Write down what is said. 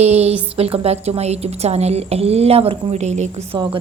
Welcome back to my YouTube channel. എല്ലാവർക്കും വീഡിയോയിലേക്ക് സ്വാഗതം.